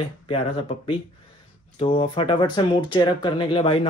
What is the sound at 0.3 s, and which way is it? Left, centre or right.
Speech, left.